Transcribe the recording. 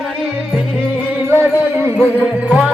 Bhildi.